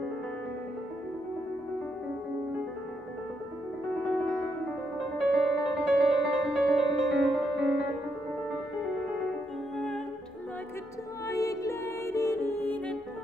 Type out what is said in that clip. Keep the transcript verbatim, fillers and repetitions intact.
And like a dying lady leaned.